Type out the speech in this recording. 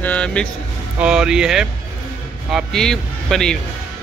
Mix, और ये है आपकी पनीर।